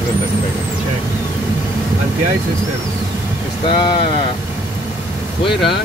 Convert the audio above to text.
Check. Anti-ice systems. Está fuera.